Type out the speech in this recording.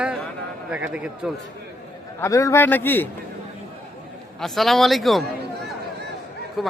দেখা দেখি চলছে। আবিরুল ভাই নাকি? আসসালামু আলাইকুম। খুব।